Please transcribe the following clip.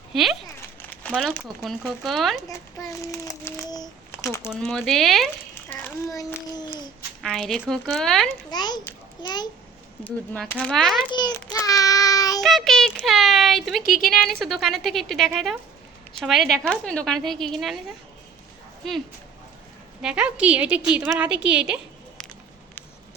হ্যাঁ, বলো খোকন খোকন খোকন মোদের আয়রে খোকন দুধ মাখাবা কাকে খাই। তুমি কি কিনে আনিছো দোকানের থেকে একটু দেখাই দাও সবাই, দেখাও তুমি দোকান থেকে কি কিনে আনিছো। দেখাও কি এটা, কি তোমার হাতে কি এটা?